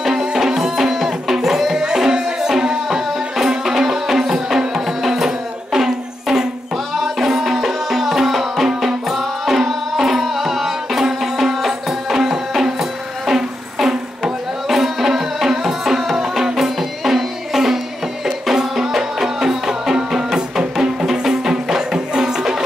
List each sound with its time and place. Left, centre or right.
0.0 s music: centre
1.8 s music: centre